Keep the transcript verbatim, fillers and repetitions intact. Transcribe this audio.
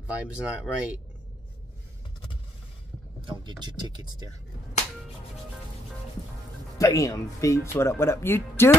Vibe's not right. Don't get your tickets there. Bam, peeps. What up, what up, you do?